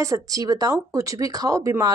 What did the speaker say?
सच्ची बताऊं, कुछ भी खाओ बीमार।